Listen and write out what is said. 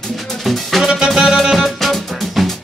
(no speech)